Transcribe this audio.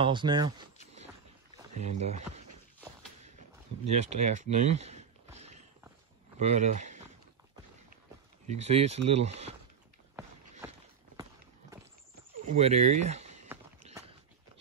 Miles now, and yesterday afternoon, but you can see it's a little wet area.